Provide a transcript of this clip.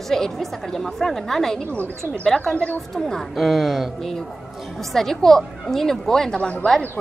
Elvis akarya amafaranga ntanaye n'10,000 Bella, kandi ariwe ufite umwana. Yego, gusa ariko nyine ubwo wenda abantu babikoze.